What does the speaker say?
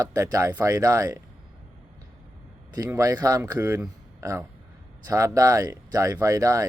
แต่จ่ายไฟได้ ทิ้งไว้ข้ามคืนอ้าว ชาร์จได้จ่ายไฟได้